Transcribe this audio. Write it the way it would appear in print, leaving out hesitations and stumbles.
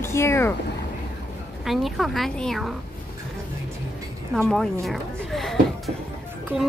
Cute. 안녕하세요. 나 뭐예요?